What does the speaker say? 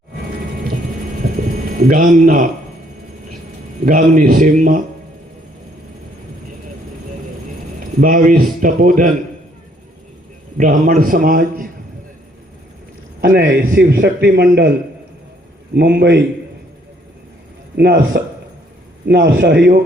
ગામની સીમમાં 22 તપોધન બ્રાહ્મણ સમાજ અને શિવશક્તિ મંડળ મુંબઈના સહયોગ.